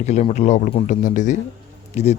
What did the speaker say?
కిలోమీటర్ల లోపలికి ఉంటుందండి ఇది. ఇది.